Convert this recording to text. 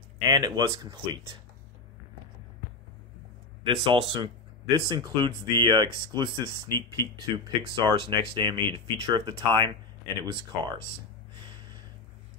And it was complete. This includes the exclusive sneak peek to Pixar's next animated feature at the time, and it was Cars.